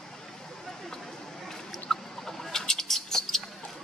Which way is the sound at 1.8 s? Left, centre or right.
Centre.